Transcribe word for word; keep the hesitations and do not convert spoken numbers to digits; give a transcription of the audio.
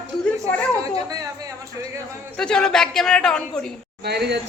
দুদিন পরে হতো। তো চলো, ব্যাক ক্যামেরাটা অন করি। বাইরে যাচ্ছি।